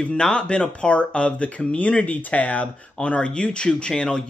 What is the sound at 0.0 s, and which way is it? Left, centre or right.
Speech, left.